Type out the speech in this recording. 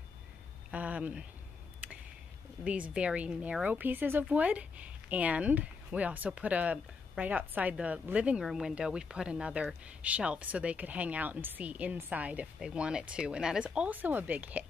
These very narrow pieces of wood, and we also put a, right outside the living room window, we put another shelf so they could hang out and see inside if they wanted to, and that is also a big hit.